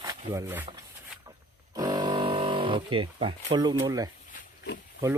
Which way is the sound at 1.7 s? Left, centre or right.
Centre.